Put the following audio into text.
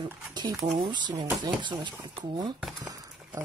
Cables and everything, so that's pretty cool.